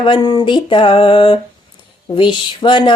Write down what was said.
ವಂದಿತ. ವಿಶ್ವನಾ.